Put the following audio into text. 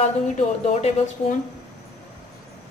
डाल दूँगी 2 table spoon.